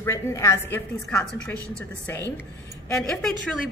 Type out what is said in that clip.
Written as if these concentrations are the same. And if they truly